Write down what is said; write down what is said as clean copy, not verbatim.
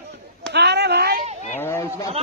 अरे भाई। और इस बार।